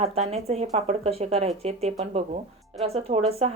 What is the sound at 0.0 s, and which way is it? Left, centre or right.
Speech, right.